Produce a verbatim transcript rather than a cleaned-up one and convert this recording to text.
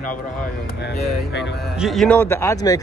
Out with Ohio, man. Yeah, you know, man. You, you know the odds maker.